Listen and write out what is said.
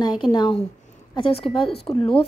है कि ना हो। अच्छा, उसके बाद उसको लो।